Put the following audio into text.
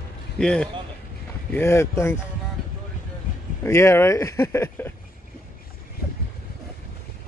Yeah. Yeah, thanks. Yeah, right.